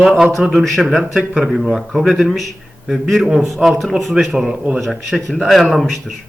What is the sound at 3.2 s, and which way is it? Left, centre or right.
Speech, centre.